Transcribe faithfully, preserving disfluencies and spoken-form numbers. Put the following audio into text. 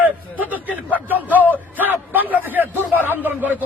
ততক্ষণ পর্যন্ত সারা বাংলাদেশে দুর্বার আন্দোলন করে।